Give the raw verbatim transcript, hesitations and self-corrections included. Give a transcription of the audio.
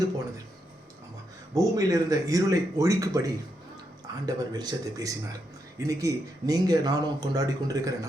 போனது. ஆமாம், பூமியில் இருந்த இருளை ஒழிக்கும்படி ஆண்டவர் வெளிச்சத்தை பேசினார். இன்னைக்கு நீங்க நானும் கொண்டாடி கொண்டிருக்கிற.